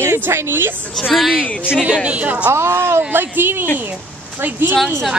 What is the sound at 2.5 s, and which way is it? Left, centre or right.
Speech, right.